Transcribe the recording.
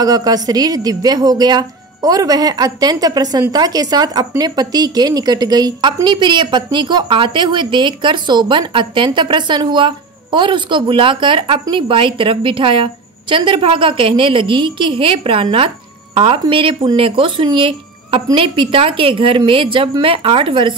का शरीर दिव्य हो गया और वह अत्यंत प्रसन्नता के साथ अपने पति के निकट गई। अपनी प्रिय पत्नी को आते हुए देखकर शोभन अत्यंत प्रसन्न हुआ और उसको बुलाकर अपनी बाईं तरफ बिठाया। चंद्रभागा कहने लगी कि हे प्राणनाथ, आप मेरे पुण्य को सुनिए। अपने पिता के घर में जब मैं 8 वर्ष